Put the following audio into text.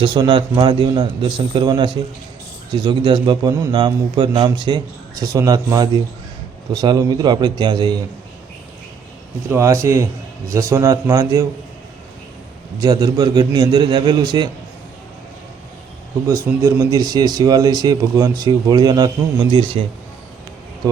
જશોનાથ મહાદેવના દર્શન કરવાના છે, જે જોગીદાસ બાપાનું નામ ઉપર નામ છે જશોનાથ મહાદેવ. તો ચાલો મિત્રો, આપણે ત્યાં જઈએ. મિત્રો, આ છે જશોનાથ મહાદેવ, જ્યાં દરબારગઢની અંદર જ આવેલું છે. ખૂબ જ સુંદર મંદિર છે, શિવાલય છે, ભગવાન શિવ ભોળિયાનાથનું મંદિર છે. તો.